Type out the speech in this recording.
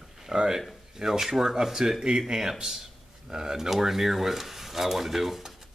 All right, it'll short up to 8 amps. Nowhere near what I want to do.